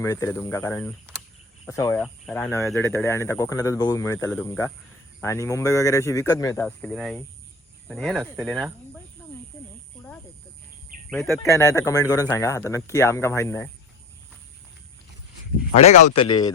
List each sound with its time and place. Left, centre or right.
0.0 s speech: centre
11.1 s speech: centre
15.7 s speech: left